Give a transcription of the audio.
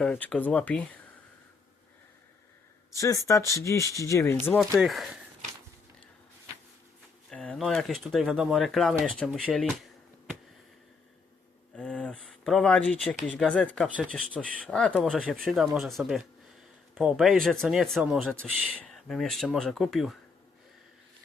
Czy go złapi. 339 zł. No jakieś tutaj wiadomo reklamy jeszcze musieli wprowadzić, jakieś gazetka przecież coś, a to może się przyda, może sobie poobejrzę co nieco, może coś bym jeszcze może kupił.